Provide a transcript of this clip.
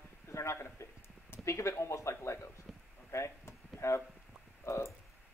Because they're not going to fit. Think of it almost like Legos, okay? You have a